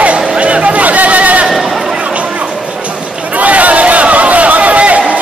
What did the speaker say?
아니야.